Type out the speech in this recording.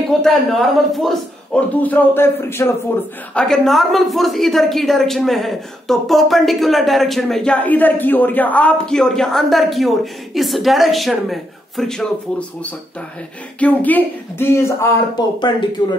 एक होता है नॉर्मल फोर्स और दूसरा होता है फ्रिक्शनल फोर्स। अगर नॉर्मल फोर्स इधर की डायरेक्शन में है तो परपेंडिकुलर डायरेक्शन में या इधर की ओर या आप की ओर या अंदर की ओर, इस डायरेक्शन में फ्रिक्शनल फोर्स हो सकता है, क्योंकि these are perpendicular.